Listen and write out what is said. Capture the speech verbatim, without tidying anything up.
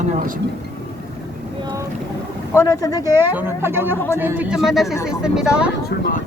안녕하십니까. 오늘 저녁에 허경영 후보님 직접 만나실 수 있습니다. 출마.